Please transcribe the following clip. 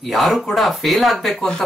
ಯಾರು ಕೂಡ ಫೇಲ್ ಆಗ್ಬೇಕು ಅಂತ.